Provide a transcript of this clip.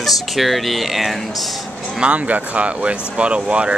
Security and Mom got caught with bottled water.